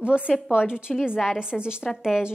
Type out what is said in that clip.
Você pode utilizar essas estratégias.